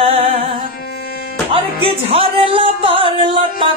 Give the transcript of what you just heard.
अरे कि झारेला बार लता।